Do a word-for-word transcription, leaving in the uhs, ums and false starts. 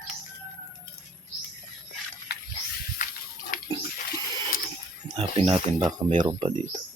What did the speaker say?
Hanapin natin baka meron pa dito.